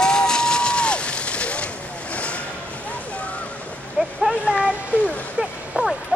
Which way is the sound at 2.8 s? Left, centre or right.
Left.